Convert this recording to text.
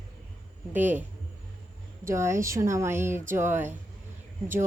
দে। জয় সোনামায়ের জয়।